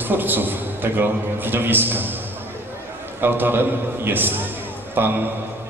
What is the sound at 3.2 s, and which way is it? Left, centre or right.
A man's voice, right.